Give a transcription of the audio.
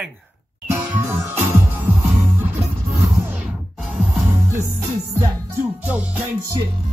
This is that Dudo gang shit.